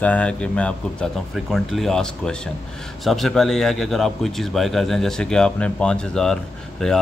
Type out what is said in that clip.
है कि मैं आपको बताता हूँ frequently ask question. सबसे पहले यह है कि अगर आप कोई चीज़ बाय करते हैं, जैसे कि आपने 5000 रियाल।